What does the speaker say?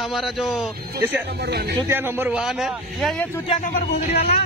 हमारा जो इसे चुतिया नंबर 1 है। ये चुतिया नंबर भोसड़ी वाला।